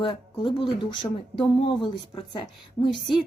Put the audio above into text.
Коли були душами, домовились про це. Ми всі.